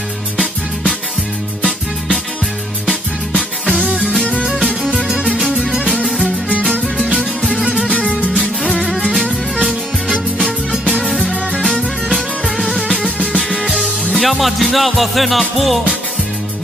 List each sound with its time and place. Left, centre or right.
4.1 s music: left
4.5 s music: centre
8.0 s music: left
9.1 s music: centre
10.7 s music: centre
14.1 s music: centre